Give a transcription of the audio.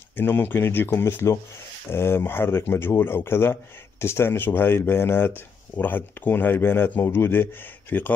انه ممكن يجيكم مثله محرك مجهول أو كذا. تستأنسوا بهاي البيانات، وراح تكون هاي البيانات موجودة في.